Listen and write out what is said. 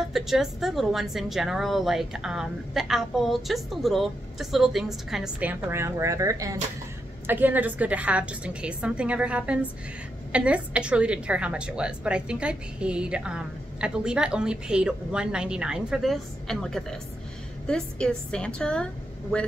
But just the little ones in general, like the apple, just little things to kind of stamp around wherever. And again, they're just good to have just in case something ever happens. And this, I truly didn't care how much it was, but I think I paid, I believe I only paid $1.99 for this. And look at this. This is Santa.